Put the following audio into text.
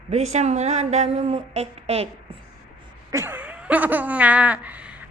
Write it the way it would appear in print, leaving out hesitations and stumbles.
Bilisan mo na, ang dami mong ek-ek. Nga.